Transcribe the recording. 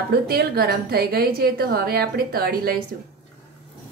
આપણું તેલ ગરમ થઈ ગયું છે, તો હવે આપણે તળી લઈશું.